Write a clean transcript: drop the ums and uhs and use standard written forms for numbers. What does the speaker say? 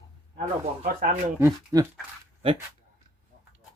เราบอกเขา31 เอ้ย